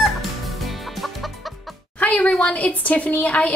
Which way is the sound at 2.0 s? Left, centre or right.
Left.